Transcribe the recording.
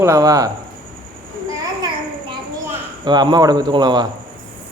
தூங்கலாம் வா. வா, அம்மா கூட போய் தூங்கலாம் வா.